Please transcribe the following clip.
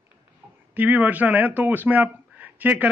TV version है तो उसमें आप चेक करें।